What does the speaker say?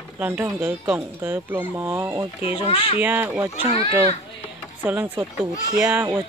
Lần trong cái cổng cái plô mò ô cái rong xia ô trâu trâu số lần số tủ thia ô.